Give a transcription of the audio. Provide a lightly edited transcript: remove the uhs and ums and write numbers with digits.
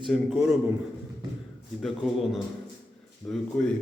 Цим коробом йде колона, до якої